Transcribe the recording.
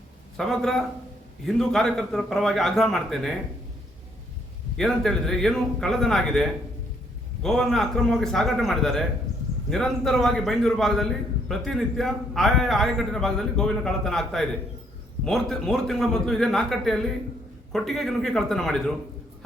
ಸಮಗ್ರ ಹಿಂದೂ ಕಾರ್ಯಕರ್ತರ ಪರವಾಗಿ ಆಗ್ರಹ ಮಾಡ್ತೇನೆ. ಏನಂತ ಹೇಳಿದರೆ, ಏನು ಕಳ್ಳತನ ಆಗಿದೆ, ಗೋವನ್ನು ಅಕ್ರಮವಾಗಿ ಸಾಗಾಟ ಮಾಡಿದ್ದಾರೆ. ನಿರಂತರವಾಗಿ ಬೈಂದೂರು ಭಾಗದಲ್ಲಿ ಪ್ರತಿನಿತ್ಯ ಆಯಾಯ ಆಯಕಟ್ಟಿನ ಭಾಗದಲ್ಲಿ ಗೋವಿನ ಕಳ್ಳತನ ಆಗ್ತಾ ಇದೆ. 3 ತಿಂಗಳ ಮೊದಲು ಇದೇ ನಾಕಟ್ಟೆಯಲ್ಲಿ ಕೊಟ್ಟಿಗೆಗೆ ನುಗ್ಗಿ ಕಳ್ಳತನ ಮಾಡಿದರು.